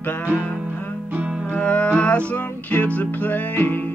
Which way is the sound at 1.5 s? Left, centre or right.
Centre.